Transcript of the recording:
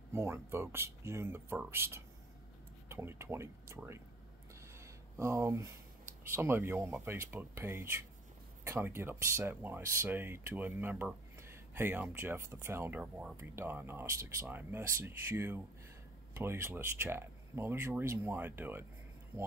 Morning, folks. June the 1st, 2023. Some of you on my Facebook page kind of get upset when I say to a member, hey, I'm Jeff, the founder of RV Diagnostics. I message you. Please, let's chat. Well, there's a reason why I do it.